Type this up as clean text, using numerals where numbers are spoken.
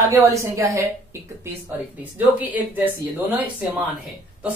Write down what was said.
आगे वाली संख्या है 31 और 31, जो कि एक जैसी है, दोनों ही समान है। तो